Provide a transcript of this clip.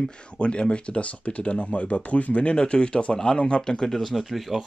Und er möchte das doch bitte dann nochmal überprüfen. Wenn ihr natürlich davon Ahnung habt, dann könnt ihr das natürlich auch